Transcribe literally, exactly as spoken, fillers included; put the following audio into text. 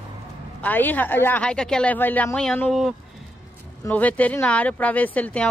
Aí a Raika quer levar ele amanhã no, no veterinário pra ver se ele tem